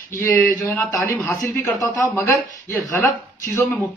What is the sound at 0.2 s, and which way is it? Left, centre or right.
A man's voice, left.